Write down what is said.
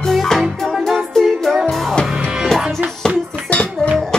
Do you think I'm a nasty girl? I just used to say that.